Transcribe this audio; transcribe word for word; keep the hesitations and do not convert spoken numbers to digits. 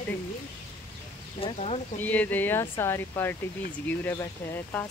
ये दे यार सारी पार्टी भीज गई, उरे बैठे है।